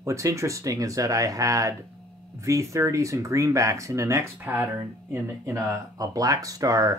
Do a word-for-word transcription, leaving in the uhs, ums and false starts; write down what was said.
What's interesting is that I had V thirties and greenbacks in an X pattern in, in a, a Black Star.